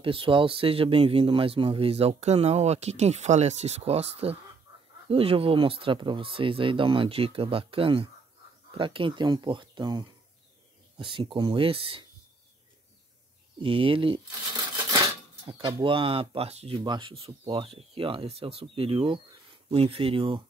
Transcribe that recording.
Pessoal, seja bem-vindo mais uma vez ao canal. Aqui quem fala é Assis Costa. E hoje eu vou mostrar para vocês aí, dar uma dica bacana para quem tem um portão assim como esse. E ele acabou a parte de baixo do suporte aqui, ó. Esse é o superior, o inferior.